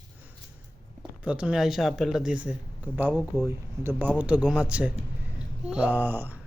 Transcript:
প্রথমে আইসা আপেলটা দিছে, বাবু কই? কিন্তু বাবু তো ঘুমাচ্ছে।